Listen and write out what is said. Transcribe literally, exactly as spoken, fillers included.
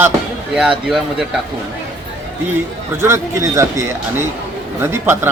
या दिव्यामध्ये टाकून ती प्रज्वलित केली जाते आणि नदीपात्रा.